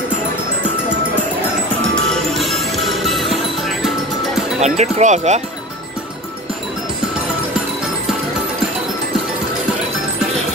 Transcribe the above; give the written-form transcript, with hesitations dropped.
100 cross, huh?